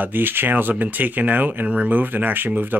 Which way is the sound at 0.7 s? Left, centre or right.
Right.